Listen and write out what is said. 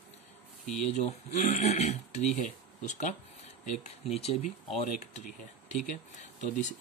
कि ये जो ट्री है उसका एक नीचे भी और एक ट्री है, ठीक है। तो दिस